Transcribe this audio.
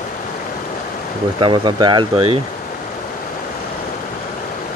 Pues está bastante alto ahí.